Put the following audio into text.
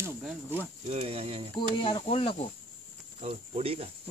ගන්න රුවන්. යා යා යා. කෝ ඒ අර කොල්ල කෝ? ඔව් පොඩි එකා.